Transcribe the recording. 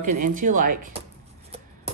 Into like